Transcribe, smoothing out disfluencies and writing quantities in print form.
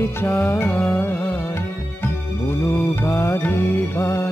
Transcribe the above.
চাই মন বারে।